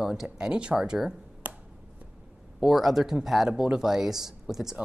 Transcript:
To any charger or other compatible device with its own.